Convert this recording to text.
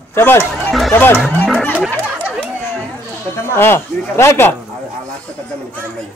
శభాష్ శభాష్. రాక.